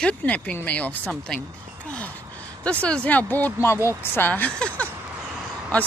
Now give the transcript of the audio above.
Kidnapping me or something. God, this is how bored my walks are. I